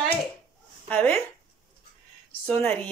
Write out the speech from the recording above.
E. A ver. Sonaría.